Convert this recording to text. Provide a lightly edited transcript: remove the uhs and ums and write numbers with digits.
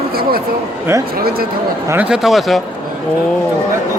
타고 왔어. 예? 작은 차 타고 왔어. 다른 차 타고 왔어? 오.